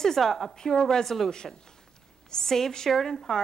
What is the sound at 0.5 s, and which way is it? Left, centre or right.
A woman's voice, left.